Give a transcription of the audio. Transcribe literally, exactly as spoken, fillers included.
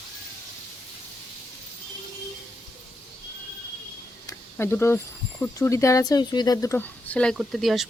ওই দুটো খুব চুড়িদার আছে, ওই চুড়িদার দুটো সেলাই করতে দিয়ে আসবো।